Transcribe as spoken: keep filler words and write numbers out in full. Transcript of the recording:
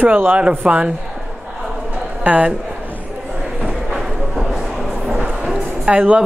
Were a lot of fun. Uh, I love.